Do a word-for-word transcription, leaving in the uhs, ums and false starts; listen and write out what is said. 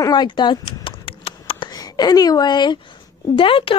Like that. Anyway, that guy.